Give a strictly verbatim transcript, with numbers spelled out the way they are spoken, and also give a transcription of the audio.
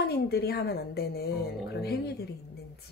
일반인들이 하면 안 되는 어. 그런 행위들이 있는지.